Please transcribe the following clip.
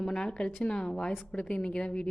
ரொம்ப நாள் கழித்து நான் வாய்ஸ் கொடுத்து இன்றைக்கி தான் வீடியோ.